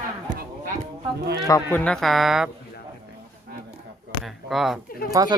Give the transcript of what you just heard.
ขอบคุณนะครับ อ่ะก็ข้อส